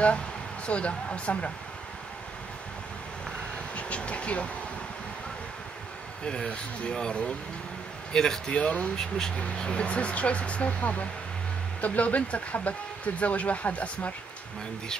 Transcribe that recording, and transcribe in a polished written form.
سوداء أو سمراء، شو بتحكي له؟ إذا اختياره مش مشكلة. If it's his choice, it's no problem. طب لو بنتك حبت تتزوج واحد أسمر؟ ما عنديش.